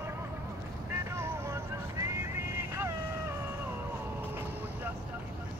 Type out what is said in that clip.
They don't want to see me go. Just keep.